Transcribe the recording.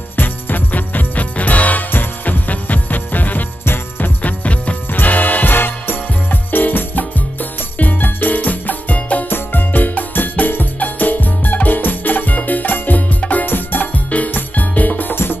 (no speech)